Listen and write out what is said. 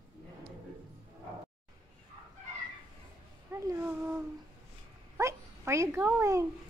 Hello. Wait, where are you going?